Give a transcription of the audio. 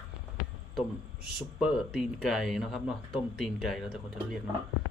ต้มซุปเปอร์ตีนไก่นะครับเนาะต้มตีนไก่แล้วแต่คนจะเรียกเนาะ